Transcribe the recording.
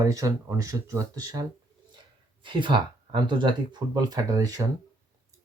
1974 সাল। ফিফা আন্তর্জাতিক football federation.